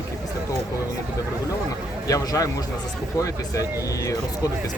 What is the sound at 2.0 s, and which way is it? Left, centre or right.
A man's voice, left.